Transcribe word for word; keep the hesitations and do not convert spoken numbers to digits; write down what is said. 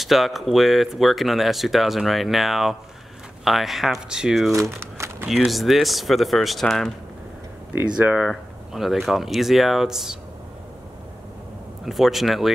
Stuck with working on the S two thousand right now. I have to use this for the first time. These are, what do they call them? Easy outs. Unfortunately,